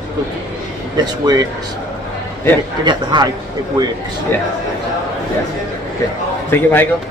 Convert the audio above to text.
But this works. To get the height, it works. Yeah. Yeah. Okay. Thank you, Michael.